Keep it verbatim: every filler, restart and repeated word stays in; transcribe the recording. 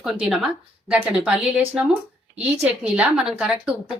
తినమా, గట్లనే పల్లీలు వేసినాము. ఈ చట్నీలా మనం కరెక్ట్ ఉప్పు.